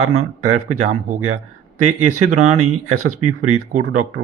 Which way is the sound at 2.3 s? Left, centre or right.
Right.